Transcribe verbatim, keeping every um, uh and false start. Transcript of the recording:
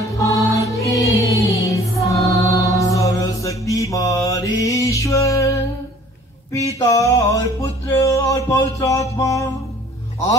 सर्वशक्तिमान ईश्वर, पिता और पुत्र और पवित्र आत्मा।